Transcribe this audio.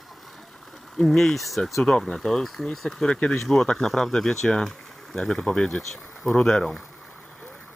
I miejsce cudowne. To jest miejsce, które kiedyś było tak naprawdę, wiecie, jakby to powiedzieć, ruderą.